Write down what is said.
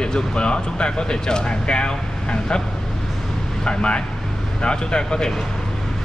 Tiện dụng của nó, chúng ta có thể chở hàng cao, hàng thấp thoải mái. Đó, chúng ta có thể.